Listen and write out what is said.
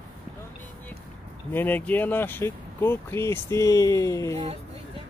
Nene Gena și cu Cristi.